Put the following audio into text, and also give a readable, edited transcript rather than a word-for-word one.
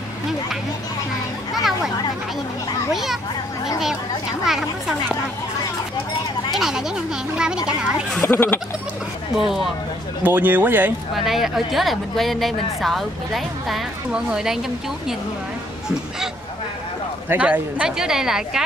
Ngân được tặng mà nó lâu rồi, mà tại vì mình quý á, mình đem theo, chẳng qua là không có show nào thôi. Cái này là giấy ngân hàng hôm qua mới đi trả nợ. Bùa. Bùa nhiều quá vậy? Và đây ơi chết rồi, mình quay lên đây mình sợ bị lấy không ta. Mọi người đang chăm chú nhìn rồi. Thấy chưa? Nói trước đây là cái.